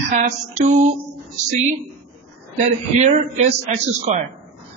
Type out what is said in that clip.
Have to see that here is x square.